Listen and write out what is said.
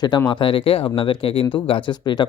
সেটা মাথায় রেখে আপনাদেরকে কিন্তু গাছে স্প্রেটা।